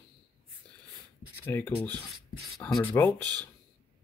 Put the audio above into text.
Equals 100 volts.